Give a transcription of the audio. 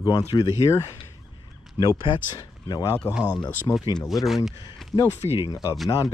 Going through the here, no pets, no alcohol, no smoking, no littering, no feeding of